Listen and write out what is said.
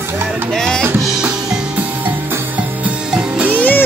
Saturday.